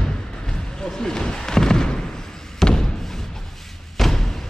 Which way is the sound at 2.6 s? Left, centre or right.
Centre.